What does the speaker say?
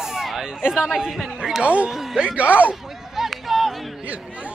It's not my team anymore. There you go. There you go.